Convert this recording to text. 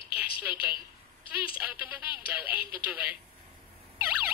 Gas leaking. Please open the window and the door.